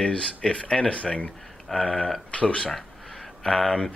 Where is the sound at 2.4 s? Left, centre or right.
Left.